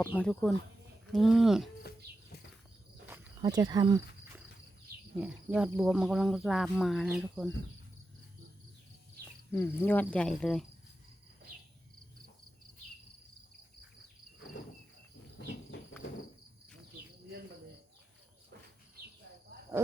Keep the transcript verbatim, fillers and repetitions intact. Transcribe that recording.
มาทุกคน นี่ เขาจะทำ เนี่ย ยอดบวบมันกำลังลามมานะทุกคน อืม ยอดใหญ่เลย